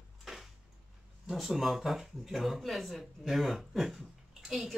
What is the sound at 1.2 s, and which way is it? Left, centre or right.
Speech, centre.